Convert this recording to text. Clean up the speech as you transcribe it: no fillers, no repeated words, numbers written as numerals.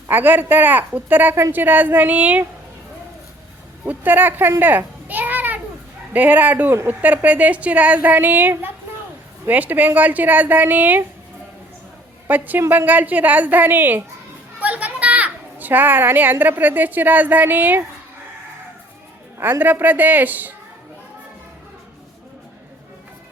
आगरतळा. उत्तराखंडची राजधानी? उत्तराखंड. डेहराडून. डेहराडून. उत्तर प्रदेशची राजधानी? लखनौ. वेस्ट बेंगॉलची राजधानी? पश्चिम बंगालची राजधानी? कोलकाता. छान. आणि आंध्र प्रदेशची राजधानी? आंध्र प्रदेश.